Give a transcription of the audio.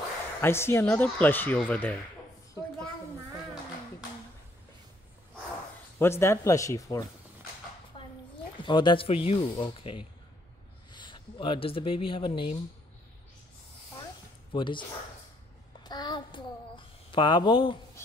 I see another plushie over there. What's that plushie for? For me. Oh, that's for you. Okay. Does the baby have a name? What is it? Pabo. Pabo?